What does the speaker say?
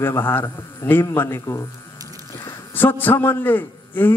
व्यवहार नियम बनेको। स्वच्छ मनले यही।